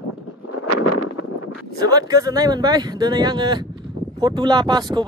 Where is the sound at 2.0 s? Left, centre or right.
Centre.